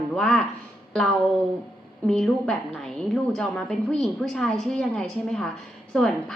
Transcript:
ว่าเรา มีลูกแบบไหน ลูกจะออกมาเป็นผู้หญิงผู้ชายชื่อยังไงใช่ไหมคะ ส่วน